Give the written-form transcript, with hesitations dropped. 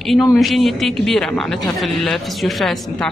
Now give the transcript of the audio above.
Inhomogénéité كبيرة معناتها في ال surface نتاع.